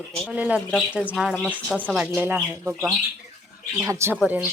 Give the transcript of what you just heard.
लावलेलं अद्रकचं झाड मस्त असं वाढलेलं आहे बघा, भाज्यापर्यंत.